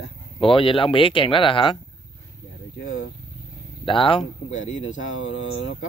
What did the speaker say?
Ủa vậy là ông bẻ càng đó rồi hả? Bẻ rồi chứ. Đâu? Không bẻ đi là sao nó cắp.